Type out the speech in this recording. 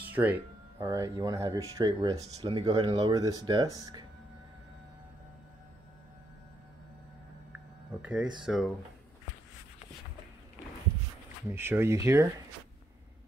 Straight. All right, you want to have your straight wrists. Let me go ahead and lower this desk. Okay, so let me show you here.